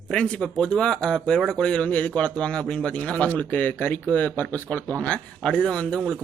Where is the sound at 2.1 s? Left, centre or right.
Left.